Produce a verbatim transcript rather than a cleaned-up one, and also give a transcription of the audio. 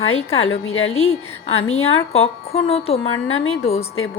ভাই কালো বিড়ালি, আমি আর কক্ষনো তোমার নামে দোষ দেব।